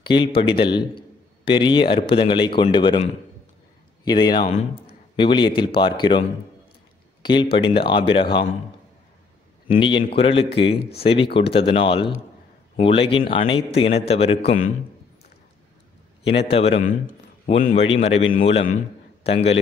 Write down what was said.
கீழ்ப்படிதல் பெரிய அற்புதங்களை கொண்டு வரும். இதை நாம் விவிலியத்தில் பார்க்கிறோம். கீழ்ப்படிந்த ஆபிரகாம், நீ என் குரலுக்கு செவி கொடுத்ததனால் உலகின் அனைத்து இனத்தவரும் உன் வழிமரபின் மூலம் தங்களுக்கு.